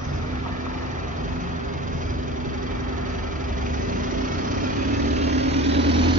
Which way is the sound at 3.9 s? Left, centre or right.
Right.